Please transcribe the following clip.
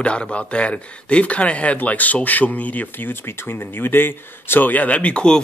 Doubt about that. And they've kind of had like social media feuds between the New Day. So yeah, that'd be cool.